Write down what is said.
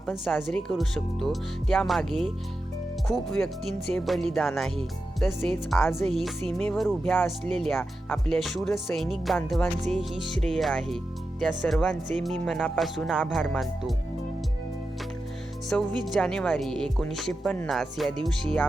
आपण साजरे करू शकतो, त्यामागे खूप व्यक्तींचे बलिदान आहे. तसेच आजही सीमेवर उभ्या असलेल्या आपल्या शूर सैनिक बांधवांचेही श्रेय आहे. त्या सर्वांचे मी मनापासून आभार मानतो. 26 जानेवारी 1950 या दिवशी.